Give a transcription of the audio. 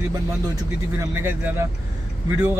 तकरीबन बंद हो चुकी थी। फिर हमने कहा ज़्यादा वीडियो।